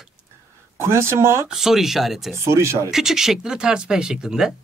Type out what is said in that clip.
Question mark. Soru işareti. Soru işareti. Küçük şeklinde, ters P şeklinde.